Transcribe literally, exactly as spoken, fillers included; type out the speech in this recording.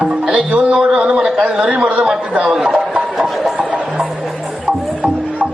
ಅಲ್ಲ, ಇವನ್ ನೋಡ್ರಿ ಅನುಮಾನ ಕಳ್ಳ ನರಿ ಮಾಡ್ದೆ ಮಾಡ್ತಿದ್ದ ಅವಾಗ.